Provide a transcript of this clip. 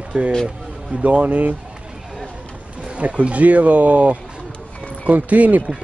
Idonei. Ecco il giro Contini.